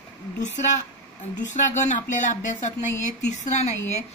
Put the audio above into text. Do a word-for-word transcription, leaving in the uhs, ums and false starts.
दुसरा दुसरा गण आपल्याला अभ्यासात नाहीये, तिसरा नाहीये.